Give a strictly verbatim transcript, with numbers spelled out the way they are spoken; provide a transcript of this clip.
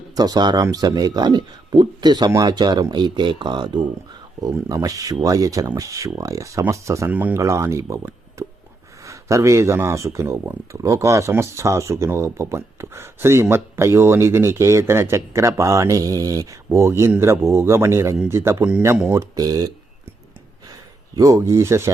సారాంశమే కానీ పూర్తి సమాచారం అయితే కాదు. ఓం నమ శివాయ చ నమ శివాయ. సమస్త సన్మంగళాని భవంతు. సర్వే జనా సుఖినో భవంతు. లోకా సమస్తా సుఖినో భవంతు. శ్రీమత్పయోనిధి నికేతన చక్రపాణే భోగీంద్ర భోగమణి రంజిత పుణ్యమూర్తే యోగీశ.